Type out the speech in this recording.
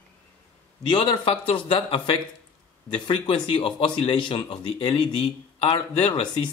The other factors that affect the frequency of oscillation of the LED are the resistance.